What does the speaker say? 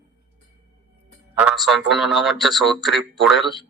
আমার সম্পূর্ণ নাম হচ্ছে সৌত্রিক পোড়েল।